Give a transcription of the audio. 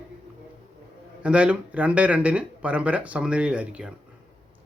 എന്തായാലും 2-2 പരമ്പര സമനിലയിലായിരിക്കുകയാണ്.